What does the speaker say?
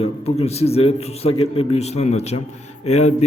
Bugün sizlere tutsak etme büyüsünü anlatacağım. Eğer bir